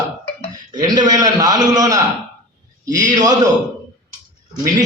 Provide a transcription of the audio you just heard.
2004లోన ఈరోజు.